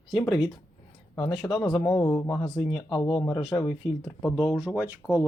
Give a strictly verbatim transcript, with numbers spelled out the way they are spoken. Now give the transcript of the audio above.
Всім привіт! Нещодавно замовив в магазині Allo мережевий фільтр подовжувач Color.